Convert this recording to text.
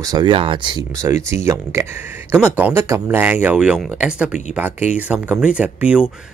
水啊、潛水之用嘅。咁啊講得咁靚，又用 SW200機芯，咁呢隻錶。